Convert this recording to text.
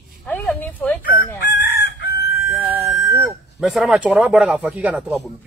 A bɛ ka min fɔ o ye tiɲɛ de ye. Yaro. Mais Sarama, cɛkɔrɔba bɔra k'a fɔ k'i kana to ka boli.